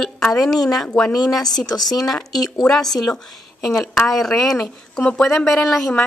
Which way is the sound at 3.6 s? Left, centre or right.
Centre.